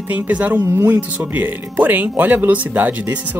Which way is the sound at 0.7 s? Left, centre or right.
Right.